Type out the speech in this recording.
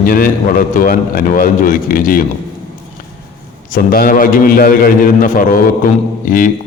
കുഞ്ഞിനെ വളർത്തുവാൻ അനുവാദം ചോദിക്കുകയും ചെയ്യുന്നു. സന്താനഭാഗ്യമില്ലാതെ കഴിഞ്ഞിരുന്ന ഫറോവക്കും ഈ